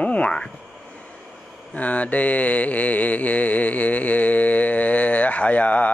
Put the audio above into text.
De haya.